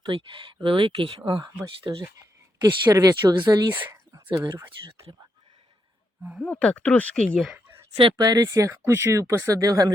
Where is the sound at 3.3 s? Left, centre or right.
Right.